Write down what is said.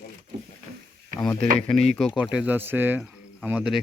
আমাদের এখানে eco cottage আছে। আমাদের।